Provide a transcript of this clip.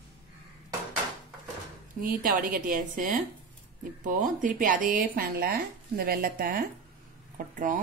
நீட்டாக வடிகட்டியாச்சு. இப்போது திருப்பி அதே பேனில் இந்த வெல்லத்தை கொட்டுறோம்.